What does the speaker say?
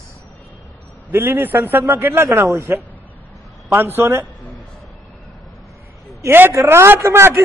દિલ્હીની સંસદમાં કેટલા જણા હોય છે? 500 ને એક રાતમાં આખી.